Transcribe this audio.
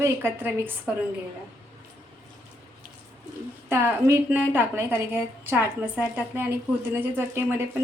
एकत्र मिक्स करून घेऊया. मीठ नाही टाकलं आहे, कारण की चाट मसाला टाकला आहे आणि पुदिन्याच्या चटणीमध्ये पण.